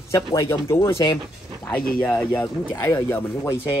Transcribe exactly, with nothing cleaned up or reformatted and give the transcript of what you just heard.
Sắp quay cho ông chú nó xem. Tại vì giờ, giờ cũng trễ rồi, giờ mình sẽ quay xe.